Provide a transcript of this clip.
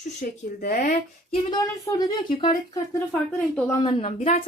Şu şekilde. 24. soruda diyor ki yukarıdaki kartların farklı renkte olanlarından birer